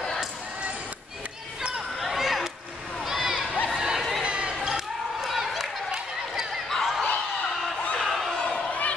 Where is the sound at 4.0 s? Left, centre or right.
Centre.